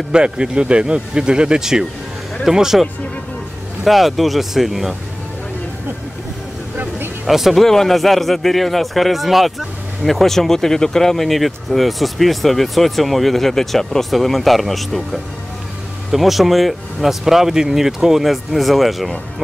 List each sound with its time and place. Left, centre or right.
0.1 s speech: centre
3.8 s a man's voice: centre
7.2 s a man's voice: centre
7.6 s a man's voice: centre
16.1 s a man's voice: centre